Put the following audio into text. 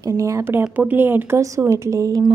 અને આપણે આ પુડલી એડ કરશું એટલે એમાં.